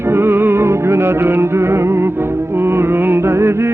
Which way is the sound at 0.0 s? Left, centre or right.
Right.